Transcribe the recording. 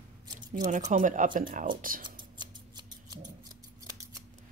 You want to comb it up and out.